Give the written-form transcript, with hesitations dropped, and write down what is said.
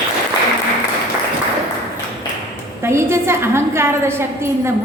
ತೈಜಸ ಅಹಂಕಾರದ ಶಕ್ತಿಯಿಂದ.